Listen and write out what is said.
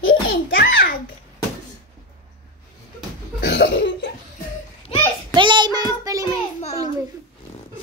He dog. Billy, move, Billy, move, Billy, move.